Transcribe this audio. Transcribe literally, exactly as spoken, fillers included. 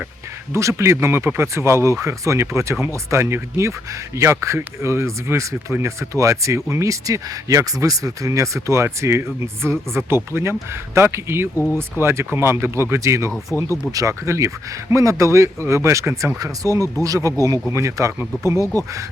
Дуже плідно ми попрацювали у Херсоні протягом останніх днів, як е, з висвітлення ситуації у місті, як з висвітлення ситуації з затопленням, так і у складі команди благодійного фонду «Буджак Реліф». Ми надали е, мешканцям Херсону дуже вагому гуманітарну допомогу.